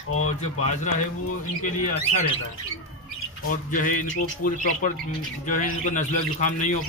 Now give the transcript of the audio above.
और जो बाजरा है वो इनके लिए अच्छा रहता है और जो है इनको पूरे प्रॉपर जो है इनको नज़ला ज़ुकाम नहीं हो।